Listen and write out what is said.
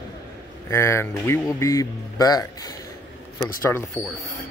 And we will be back for the start of the fourth.